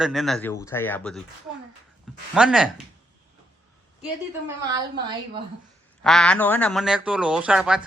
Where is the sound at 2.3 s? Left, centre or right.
Centre.